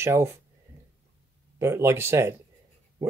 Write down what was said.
Shelf. But like I said,